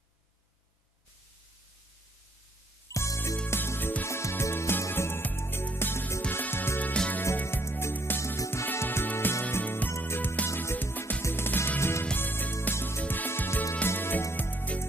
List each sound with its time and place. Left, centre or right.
2.9 s music: left
3.4 s music: left
6.9 s music: centre
7.4 s music: left